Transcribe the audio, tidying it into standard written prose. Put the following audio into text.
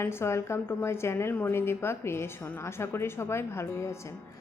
Friends, welcome to my channel Monidipa creation. আশা করি সবাই ভালোই আছেন।